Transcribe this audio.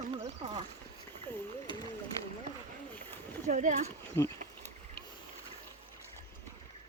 Rồi đấy à? Ừ.